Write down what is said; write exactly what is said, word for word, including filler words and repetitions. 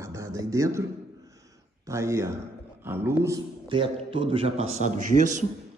Guardada aí dentro. Tá aí a, a luz, teto todo já passado gesso.